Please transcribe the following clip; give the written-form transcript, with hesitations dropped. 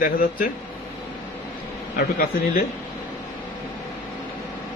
দেখা যাচ্ছে, আর একটু কাছে নিলে।